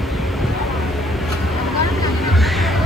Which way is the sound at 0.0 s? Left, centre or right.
Centre.